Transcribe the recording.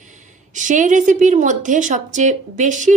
সেই রেসিপির মধ্যে সবচেয়ে বেশি